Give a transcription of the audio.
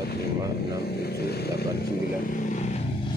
5, 6, 7, 8, 9.